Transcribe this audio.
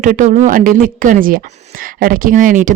ഇട്ടിട്ട് അവൾ വണ്ടിയിൽ നിൽക്കുകയാണ് ചെയ്യുക. ഇടയ്ക്ക് ഇങ്ങനെ എണീറ്റ്.